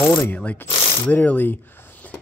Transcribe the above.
Holding it, like literally.